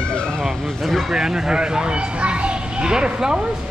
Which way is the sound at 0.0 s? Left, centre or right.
Left.